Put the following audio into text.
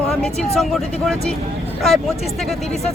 মিছিল সংগঠিত করেছি। প্রায় 25 থেকে 30।